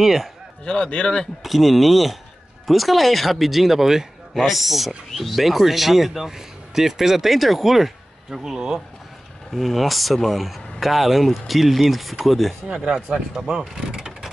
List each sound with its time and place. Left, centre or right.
0.0 s speech: centre
0.7 s a man's voice: left
1.4 s speech: centre
9.5 s speech: centre
12.9 s speech: centre